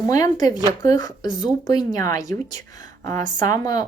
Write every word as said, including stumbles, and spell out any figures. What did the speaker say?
Моменти, в яких зупиняють саме.